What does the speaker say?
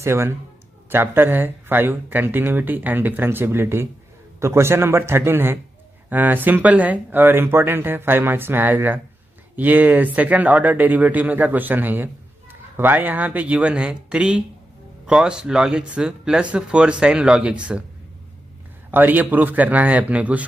7 chapter है 5 continuity and differentiability. तो question number 13 है, सिंपल है और इम्पोर्टेंट है, 5 मार्क्स में आएगा। ये second order derivative में का क्वेश्चन है। ये y यहाँ पे गिवन है 3 cos log x plus 4 sin log x और ये प्रूफ करना है अपने को।